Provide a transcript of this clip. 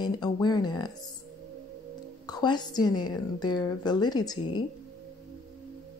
Awareness, questioning their validity.